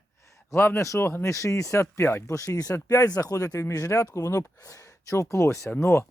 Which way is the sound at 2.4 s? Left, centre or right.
Left.